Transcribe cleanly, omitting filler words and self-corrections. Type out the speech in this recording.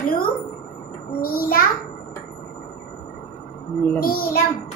Blue, நீலா, நீலம். நீலம்.